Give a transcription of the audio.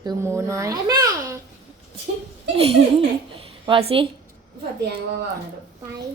ดูหมูน้อย ไปแม่ ว่าสิ พ่อเตียงว่านะลูก ไป